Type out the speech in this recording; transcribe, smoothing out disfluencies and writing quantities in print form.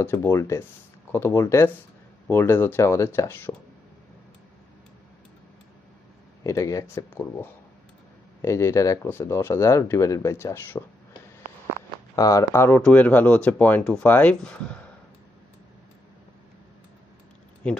হচ্ছে ভোল্টেজ। কত voltage? Voltage হচ্ছে আমাদের 400। এটাকে অ্যাকসেপ্ট করব। এই যে এটার অ্যাক্রসে 10,000 ডিভাইডেড বাই 400। আর RO2 এর ভ্যালু হচ্ছে 0.25 ইন্টু।